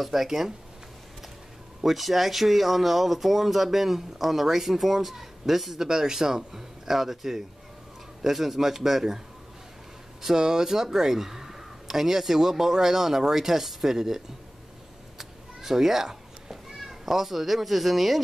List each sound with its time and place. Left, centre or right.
0.0 s speech: centre
1.8 s speech: centre
10.2 s speech: centre
15.1 s cat: centre